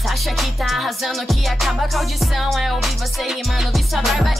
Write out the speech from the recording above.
Acha que tá arrasando, que acaba com a audição. É ouvir você rimando, vi sua barba.